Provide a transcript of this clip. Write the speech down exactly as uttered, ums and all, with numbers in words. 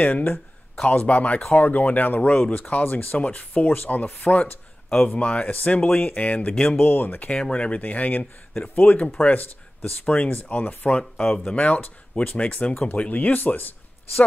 Caused by my car going down the road was causing so much force on the front of my assembly and the gimbal and the camera and everything hanging that it fully compressed the springs on the front of the mount, which makes them completely useless. So